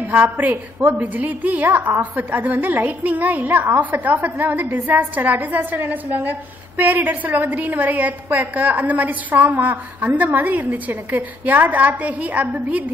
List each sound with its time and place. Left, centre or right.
0.1 s a woman's voice: right